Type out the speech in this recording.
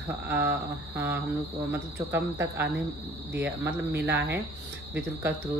हम लोग को मतलब चौकम तक आने दिया, मतलब मिला है बितुल का थ्रू।